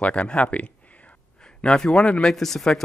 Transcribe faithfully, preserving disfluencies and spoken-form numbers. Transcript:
Like I'm happy. Now if you wanted to make this effect